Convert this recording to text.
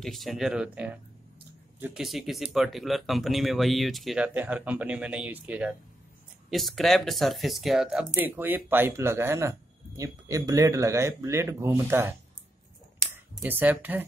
Exchanger होते हैं जो किसी किसी पर्टिकुलर कंपनी में वही यूज किए जाते हैं, हर कंपनी में नहीं यूज किए जाते। स्क्रैप्ड सरफेस क्या होता है? अब देखो ये पाइप लगा है ना, ये ब्लेड लगा है, ब्लेड घूमता है, ये शेफ्ट है।